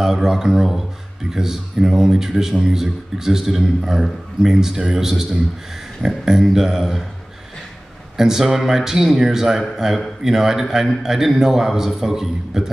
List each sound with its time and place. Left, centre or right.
0.0 s a man's voice: centre
8.2 s a man's voice: centre